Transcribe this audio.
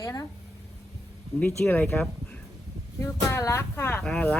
นะ พี่ชื่ออะไรครับ ชื่อป้ารักค่ะ ป้า